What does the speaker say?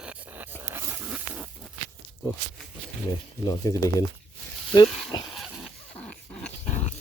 โอ้ นี่พี่น้องจั่งสิได้เห็น ปึ๊บ